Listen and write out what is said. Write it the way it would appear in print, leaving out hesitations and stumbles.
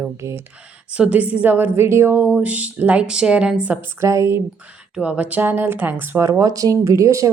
उपयोग येईल. So this is our video. Like, share and subscribe to our channel. Thanks for watching. Video.